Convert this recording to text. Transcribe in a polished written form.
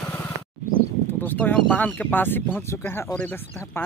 तो दोस्तों हम बांध के पास ही पहुंच चुके हैं और ये देख सकते हैं।